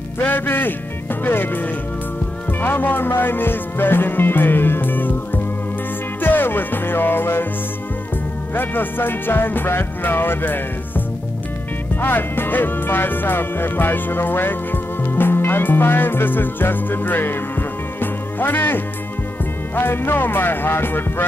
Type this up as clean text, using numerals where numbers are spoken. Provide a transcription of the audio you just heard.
Baby, baby, I'm on my knees begging, please. Stay with me always. Let the sunshine brighten our days. I'd hate myself if I should awake and find this is just a dream. Honey, I know my heart would break.